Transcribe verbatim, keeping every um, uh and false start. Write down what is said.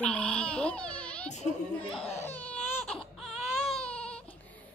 नहीं इनको।